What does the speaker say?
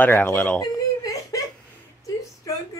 Let her have a little. Believe it. Too strong.